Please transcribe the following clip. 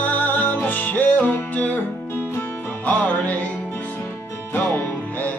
I'm a shelter for heartaches that don't have.